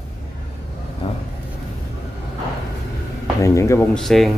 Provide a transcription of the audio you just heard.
Đó. Này những cái bông sen.